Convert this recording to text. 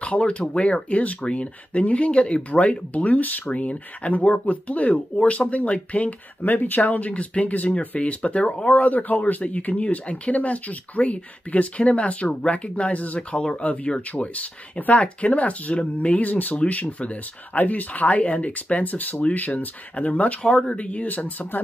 color to wear is green, then you can get a bright blue screen and work with blue or something like pink. It might be challenging because pink is in your face, but there are other colors that you can use. And KineMaster's great because KineMaster recognizes a color of your choice. In fact, KineMaster is an amazing solution for this. I've used high-end, expensive solutions, and they're much harder to use and sometimes